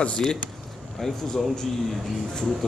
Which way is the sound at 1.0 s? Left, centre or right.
Centre.